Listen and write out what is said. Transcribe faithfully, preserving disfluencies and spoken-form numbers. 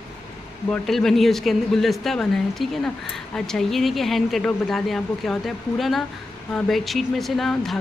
Bottle बनी है, उसके अंदर गुलदस्ता बना है, ठीक है ना। अच्छा ये देखिए हैंड कटवर्क बता दें आपको क्या होता है। पूरा ना बेडशीट में से ना धागा।